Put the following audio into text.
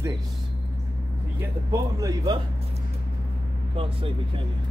This. You get the bottom lever. Can't see me, can you?